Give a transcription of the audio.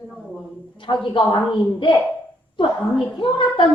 자기가 왕인데 또 왕이 태어났다는.